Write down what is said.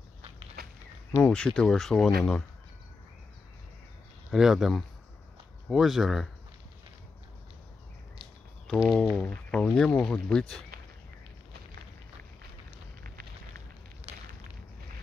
Ну, учитывая, что вон оно рядом озеро, то вполне могут быть.